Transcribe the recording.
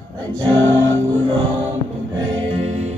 Ban jah burom U Blei.